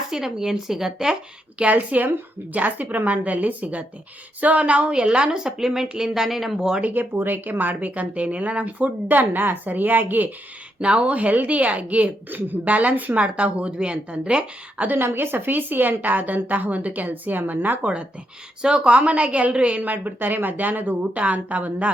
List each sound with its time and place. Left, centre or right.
0.1 s speech: centre
1.7 s a woman's voice: right
5.4 s speech: centre
6.8 s speech: right
9.0 s a woman's voice: right
10.8 s a woman's voice: right
13.1 s speech: right
14.9 s a woman's voice: right
18.6 s a woman's voice: right
19.8 s a woman's voice: right
21.2 s speech: right